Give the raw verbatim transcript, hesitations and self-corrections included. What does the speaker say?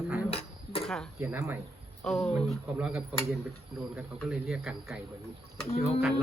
ถ่ายออก ค่ะ เปลี่ยนน้ำใหม่ โอ้ มันความร้อนกับความเย็นไปโดนกันเขาก็เลยเรียกกันไก่เหมือนที่เขากัน